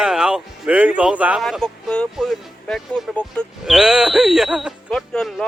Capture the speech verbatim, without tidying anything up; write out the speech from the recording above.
เอาหนึ่งสองสาม การบกเตอปืนแบกปูนไปบกตึก เอออย่า รถยนต์